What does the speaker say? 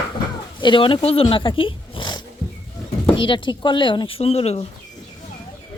এটা অনেক ওজন না কাকি? এটা ঠিক করলে অনেক সুন্দর হইব।